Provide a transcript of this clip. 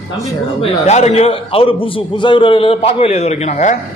யார் எங்கேயோ அவர் புதுசாக இவர் பார்க்கவே இல்லையா இது வரைக்கும் நாங்கள்.